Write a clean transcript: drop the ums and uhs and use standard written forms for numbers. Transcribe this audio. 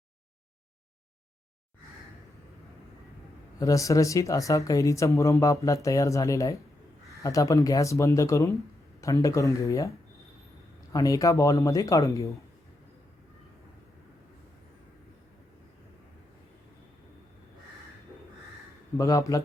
रसरशीत असा कैरीचा मुरंबा आपला तयार झालेला आहे. आता आपण गॅस बंद करून थंड करून घेऊया आणि एका बाउलमध्ये काढून घेऊ. बघा आपला.